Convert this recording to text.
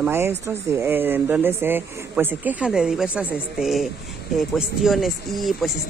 Maestros, en donde se quejan de diversas cuestiones y pues.